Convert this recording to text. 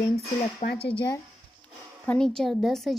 Bank સિલક 5000, furniture 10,000.